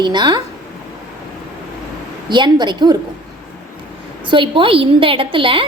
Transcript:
அப்படின்னா என் வரைக்கும் இருக்கும். ஸோ இப்போ இந்த இடத்துல